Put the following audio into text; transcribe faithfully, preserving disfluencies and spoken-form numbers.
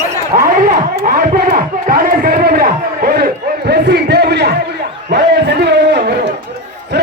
ஆயிரா, அற்புதம். காலேஜ் கருப்பா ஒரு ட்ரெஸ்ஸிங் டேபிளியா மலையை செஞ்சு.